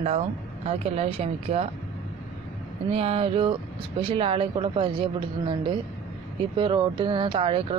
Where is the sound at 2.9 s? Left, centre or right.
Right.